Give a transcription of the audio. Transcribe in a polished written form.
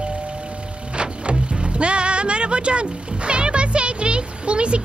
Merhaba Can. Merhaba Cedric. Bu müzik.